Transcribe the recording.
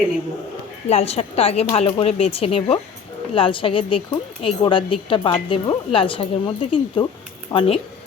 নেব। লাল শাকটা আগে ভালো করে বেছে নেব। লাল শাকের দেখুন এই গোড়ার দিকটা বাদ দেব। লাল শাকের মধ্যে কিন্তু অনেক।